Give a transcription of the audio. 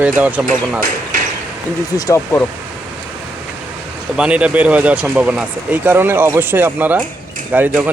হয়ে যাওয়ার সম্ভাবনা আছে। ইঞ্জিন সুইচটা অফ করো, তো পানিটা বের হয়ে যাওয়ার সম্ভাবনা আছে। এই কারণে অবশ্যই আপনারা গাড়ি যখন